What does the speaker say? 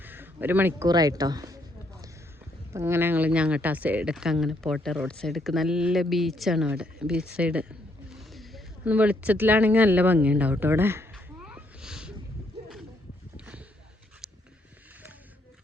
ഒരു മണിക്കൂറായിട്ടോ. അപ്പം അങ്ങനെ ഞങ്ങൾ ഞങ്ങട്ട് ആ സൈഡൊക്കെ അങ്ങനെ പോട്ടെ. റോഡ് സൈഡൊക്കെ നല്ല ബീച്ചാണ് അവിടെ. ബീച്ച് സൈഡ് ഒന്ന് വെളിച്ചത്തിലാണെങ്കിൽ നല്ല ഭംഗിയുണ്ടാവും കേട്ടോ അവിടെ.